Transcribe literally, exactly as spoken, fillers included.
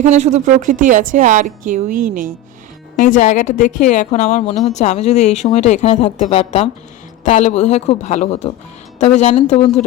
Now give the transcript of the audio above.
এখানে শুধু প্রকৃতি আছে, আর কেউই নেই। এই জায়গাটা দেখে এখন আমার মনে হচ্ছে আমি যদি এই সময়টা এখানে থাকতে পারতাম তাহলে বোধহয় খুব ভালো হতো। তবে জানেন তো বন্ধুরা।